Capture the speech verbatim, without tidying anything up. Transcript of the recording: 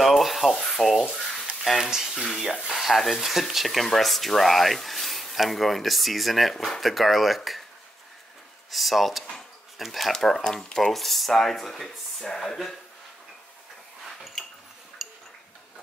So helpful, and he patted the chicken breast dry. I'm going to season it with the garlic, salt, and pepper on both sides like it said.